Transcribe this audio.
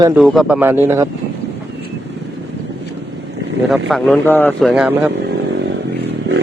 พื่อนดูก็ประมาณนี้นะครับ นี่ครับฝั่งนู้นก็สวยงามนะครับ